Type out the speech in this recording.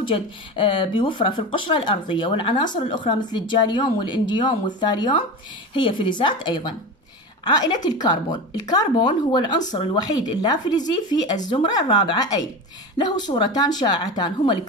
يوجد بوفرة في القشرة الأرضية، والعناصر الأخرى مثل الجاليوم والإنديوم والثاليوم هي فلزات أيضا. عائلة الكربون. الكربون هو العنصر الوحيد اللافلزي في الزمرة الرابعة أي، له صورتان شائعتان هما.